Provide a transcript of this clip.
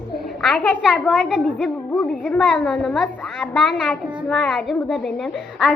Arkadaşlar bu arada bu bizim balonumuz. Ben arkadaşıma verdim. Bu da benim.